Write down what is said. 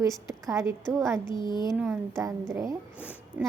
Twist ಕಾದಿತ್ತು. ಅದು ಏನು ಅಂತ ಅಂದರೆ.